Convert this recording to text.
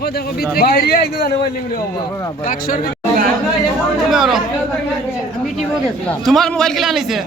বাইরে আইতো জানে পারলি রে বাবা। তুমি তোমার মোবাইল কিলা আনিছে?